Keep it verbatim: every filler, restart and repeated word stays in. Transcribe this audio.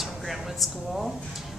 From Grant Wood School.